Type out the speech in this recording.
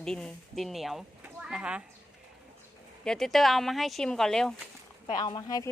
ดินเหนียวนะคะ เดี๋ยวติเตอร์เอามาให้ชิมก่อนเร็ว ไปเอามาให้พี่